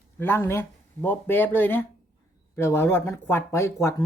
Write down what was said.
ลังเนี่ยบอบแบบเลยเนี่ย แปลว่ารถมันขวัดไปขวัด